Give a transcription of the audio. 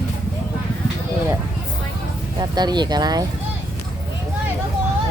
นี่แหละ ลอตเตอรี่ก็หลาย